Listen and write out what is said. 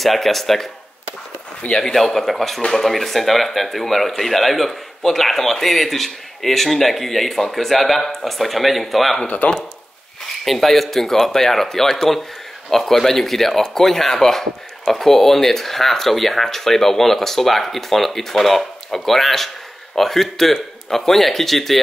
Szerkesztek ugye videókat, meg hasonlókat, amire szerintem rettentő jó, mert hogyha ide leülök, pont látom a tévét is, és mindenki ugye itt van közelbe, azt, hogyha megyünk tovább, mutatom. Én bejöttünk a bejárati ajtón, akkor megyünk ide a konyhába, akkor onnét hátra, ugye hátsó felében vannak a szobák, itt van a garázs, a hűtő, a konyha egy kicsit.